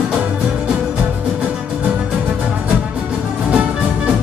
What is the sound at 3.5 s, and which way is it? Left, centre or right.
Music, right.